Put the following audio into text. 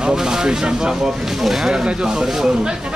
我嘛几三餐我等下应该就收货了。